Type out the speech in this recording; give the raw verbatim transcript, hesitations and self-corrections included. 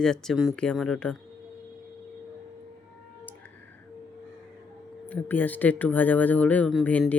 যাচ্ছে মুখে আমার ওটা। পেঁয়াজটা একটু ভাজা ভাজা হলে ভেন্ডি।